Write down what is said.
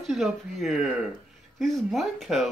Up here. This is my couch.